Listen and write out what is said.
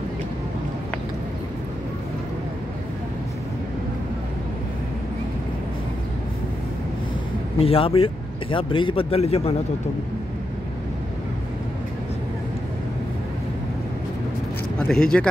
मी ह्या ब्रिजबद्दल जे म्हणत होतो, आता हे जे काय.